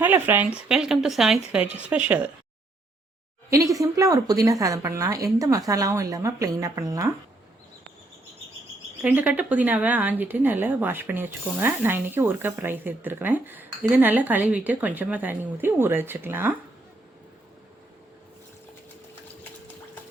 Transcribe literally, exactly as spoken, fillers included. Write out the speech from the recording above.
Hello friends, welcome to Sai's Veg Special. இன்றைக்கி சிம்பிளாக ஒரு புதினா சாதம் பண்ணலாம். எந்த மசாலாவும் இல்லாமல் ப்ளெயினாக பண்ணலாம். ரெண்டு கட்டு புதினாவை ஆஞ்சிட்டு நல்லா வாஷ் பண்ணி வச்சுக்கோங்க. நான் இன்றைக்கி ஒரு கப் ரைஸ் எடுத்துருக்கிறேன். இது நல்லா கழுவிட்டு கொஞ்சமாக தண்ணி ஊற்றி ஊற வச்சுக்கலாம்.